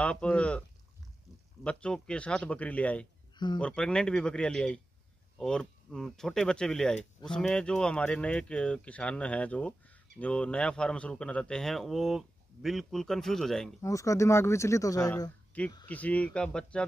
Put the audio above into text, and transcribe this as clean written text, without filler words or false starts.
आप बच्चों के साथ बकरी ले आए और प्रेग्नेंट भी बकरियां ले आई और छोटे बच्चे भी ले आए, उसमें जो हमारे नए किसान हैं जो नया फार्म शुरू करना चाहते हैं वो बिल्कुल कंफ्यूज हो जाएंगे, उसका दिमाग विचलित हो जाएगा कि किसी का बच्चा।